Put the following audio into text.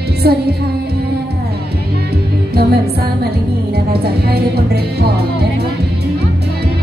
สวัสดีค่ะ น้องแหม่มซ่ามาลินีนะคะจากค่ายนิพนธ์เรคคอร์ดนะคะ